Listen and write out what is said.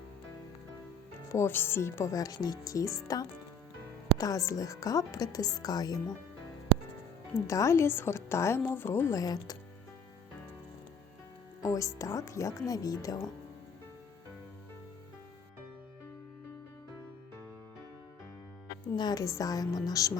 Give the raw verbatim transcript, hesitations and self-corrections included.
По всій поверхні тіста та злегка притискаємо. Далі згортаємо в рулет. Ось так, як на відео. Нарізаємо на шматки.